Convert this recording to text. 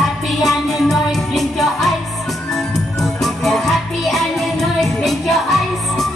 Happy and you know it, blink your eyes. If you're happy and you know it, blink your eyes.